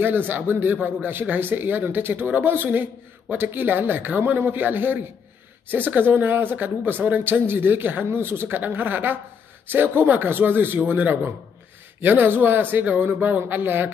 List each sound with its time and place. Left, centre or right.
0.0 s speech: right